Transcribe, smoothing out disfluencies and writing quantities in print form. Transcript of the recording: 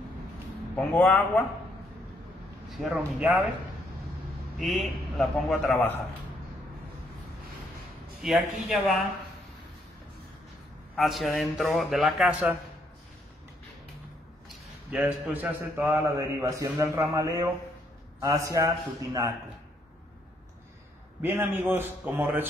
Pongo agua, cierro mi llave y la pongo a trabajar. Y aquí ya va hacia adentro de la casa. Ya después se hace toda la derivación del ramaleo hacia tu tinaco. Bien amigos, como resumen.